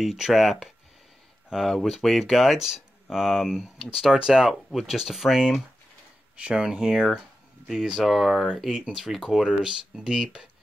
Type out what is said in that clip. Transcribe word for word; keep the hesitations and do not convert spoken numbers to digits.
Trap uh, with waveguides. Um, it starts out with just a frame shown here. These are eight and three quarters deep.